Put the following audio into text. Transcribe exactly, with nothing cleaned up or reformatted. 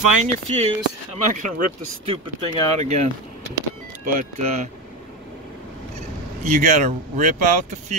Find your fuse. I'm not gonna rip the stupid thing out again, but uh, you gotta rip out the fuse.